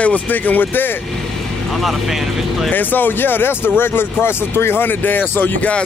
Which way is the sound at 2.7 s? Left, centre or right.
Left.